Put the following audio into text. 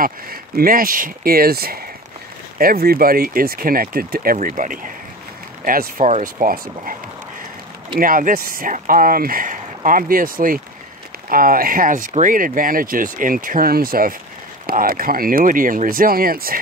Mesh is everybody is connected to everybody as far as possible. Now, this obviously has great advantages in terms of continuity and resilience.